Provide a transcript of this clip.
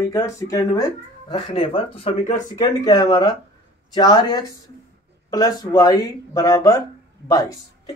समीकरण सेकंड में रखने पर, तो समीकरण सेकंड क्या है हमारा, 4x plus Y बराबर 22। ठीक।